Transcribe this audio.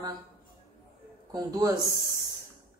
Com duas